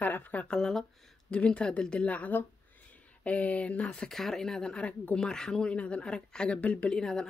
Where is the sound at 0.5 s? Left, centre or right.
Centre.